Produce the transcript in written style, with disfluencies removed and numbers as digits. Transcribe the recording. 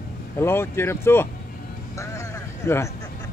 Hello ជម្រាបសួរ។